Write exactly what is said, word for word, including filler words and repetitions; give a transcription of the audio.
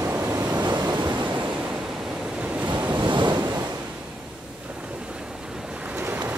(no speech)